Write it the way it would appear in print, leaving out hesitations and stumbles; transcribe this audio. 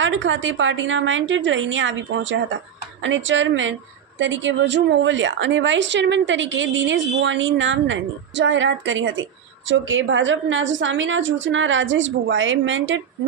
Yard ખાતે પાર્ટીના mandate લઈને આવી પહોંચ્યા હતા અને ચેરમેન તરીકે વજુ મોવલિયા અને વાઇસ ચેરમેન તરીકે દિનેશ ભુવાની નામની જાહેરાત કરી હતી. જોકે ભાજપના જ સામેના જૂથના રાજેશ ભુવાએ મેન્ડેટ.